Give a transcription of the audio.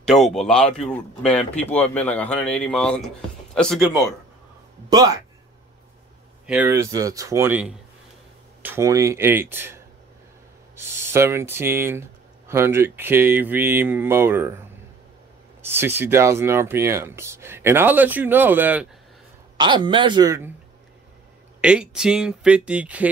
Dope. A lot of people, man, people have been like 180 miles. That's a good motor. But here is the 2028 1700 kV motor, 60,000 RPMs. And I'll let you know that I measured 1850